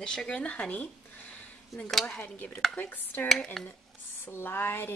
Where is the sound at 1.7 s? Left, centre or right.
Centre.